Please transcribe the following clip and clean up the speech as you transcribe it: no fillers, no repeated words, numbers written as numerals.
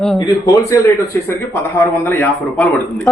ఇది wholesale rate వచ్చేసరికి 1650 రూపాయలు పడుతుంది.